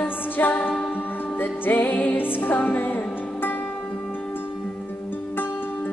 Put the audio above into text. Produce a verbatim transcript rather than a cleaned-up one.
Child, the day is coming.